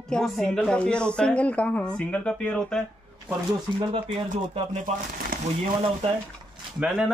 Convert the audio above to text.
वो सिंगल का पेयर होता है, सिंगल का, हाँ सिंगल का पेयर होता है। और जो सिंगल का पेयर जो होता है अपने पास वो ये वाला होता है। मैंने ना।